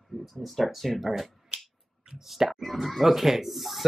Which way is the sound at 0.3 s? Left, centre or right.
Centre.